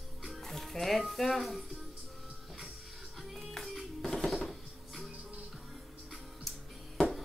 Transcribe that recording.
Perfetto.